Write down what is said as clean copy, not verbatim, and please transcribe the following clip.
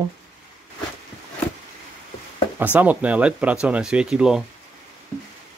A samotné LED pracovné svietidlo.